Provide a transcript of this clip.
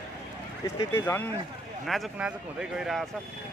स्थिति झन् नाजुक नाजुक हुँदै गइरहेछ।